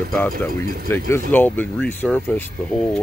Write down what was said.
The path that we used to take. This has all been resurfaced, the whole